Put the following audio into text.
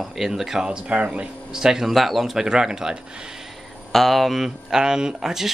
in the cards, apparently. It's taken them that long to make a dragon type. And I just